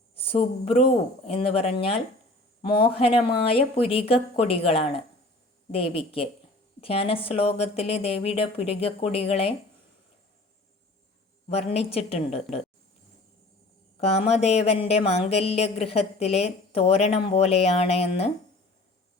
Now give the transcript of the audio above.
സുബ്രു എന്ന് പറഞ്ഞാൽ മോഹനമായ പുരികക്കൊടികളാണ് ദേവിക്ക്. ധ്യാനശ്ലോകത്തിലെ ദേവിയുടെ പുരികക്കൊടികളെ വർണ്ണിച്ചിട്ടുണ്ട്. കാമദേവന്റെ മാംഗല്യഗൃഹത്തിലെ തോരണം പോലെയാണ് എന്ന്.